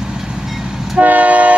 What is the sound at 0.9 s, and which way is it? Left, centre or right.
Train, right.